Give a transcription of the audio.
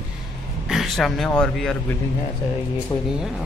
सामने और भी और बिल्डिंग है, ऐसा ये कोई नहीं है।